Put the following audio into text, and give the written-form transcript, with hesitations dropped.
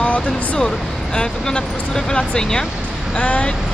Ten wzór wygląda po prostu rewelacyjnie.